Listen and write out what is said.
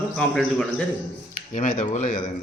Complaint ఇవ్వడం జరిగింది. ఏమైతే పోలేదు కదా.